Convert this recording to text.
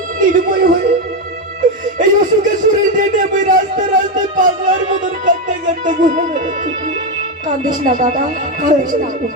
নির্ভয় হয়ে এই অসুখের শরীর টেনে আমি রাস্তা রাস্তায় পাগলার মতন কাঁদতে কাঁদতে ঘুরে বেড়াচ্ছি। কান্দিস না দাদা, কান্দিস না।